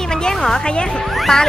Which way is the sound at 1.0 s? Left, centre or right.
Centre.